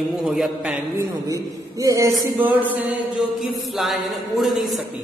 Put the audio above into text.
हो गया, पेंगुइन हो गई, ये ऐसी बर्ड्स हैं जो कि फ्लाई यानी उड़ नहीं सकती।